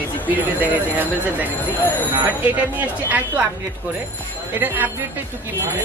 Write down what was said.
পিরিয়ডে দেখাইছি, হ্যাভেলসের দেখাইছি, বাট এটা নিয়ে এসেছি আর একটু আপডেট করে। এটা আপডেটটা একটু কি বুঝে?